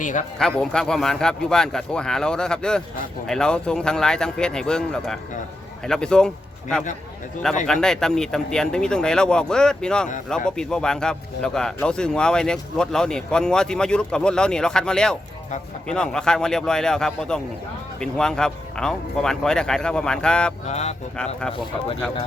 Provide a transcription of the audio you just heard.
นี่ครับ ครับผมครับพ่อหมานครับอยู่บ้านก็โทรหาเรานะครับเด้อ ครับผม ให้เราส่งทางไลน์ทางเฟซให้เบิ้งแล้วก็ ครับ ให้เราไปส่งครับ แม่นครับไปส่ง รับประกันได้ตำหนิตำเตียนตรงนี้ตรงไหนเราบอกเบิดพี่น้อง ครับ เราบ่ปิดบ่บังครับแล้วก็เราซื้องัวไว้ในรถเรานี่ก่อนงัวที่มาอยู่กับรถเรานี่เราคัดมาแล้ว ครับ พี่น้องเราคัดมาเรียบร้อยแล้วครับบ่ต้องเป็นห่วงครับเอาประมาณขอให้ได้ขายนะครับประมาณครับ ครับผม ครับผมขอบคุณครับ